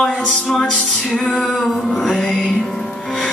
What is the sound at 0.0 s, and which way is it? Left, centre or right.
Speech, centre.